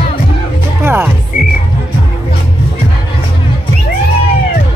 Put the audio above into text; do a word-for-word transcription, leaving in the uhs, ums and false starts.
Super.